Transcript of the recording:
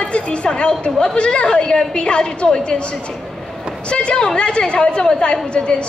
自己想要读，而不是任何一个人逼他去做一件事情。所以今天我们在这里才会这么在乎这件事。